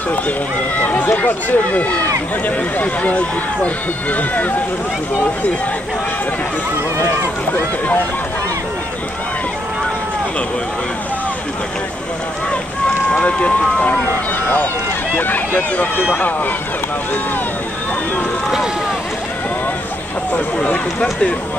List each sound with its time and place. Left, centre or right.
0.7 s speech: left
13.1 s speech: left
15.1 s speech: left
20.6 s speech: left